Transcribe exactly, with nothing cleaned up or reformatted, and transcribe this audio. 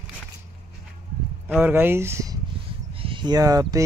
और गाइस यहाँ पे।